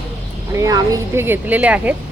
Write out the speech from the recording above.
आणि आम्ही इथे घेतलेले आहेत.